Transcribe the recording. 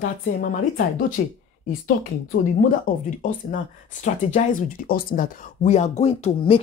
That Mama Rita Edochie is talking. So the mother of Judy Austin now strategized with Judy Austin that we are going to make